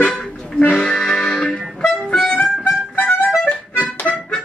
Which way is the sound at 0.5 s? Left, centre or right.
Left.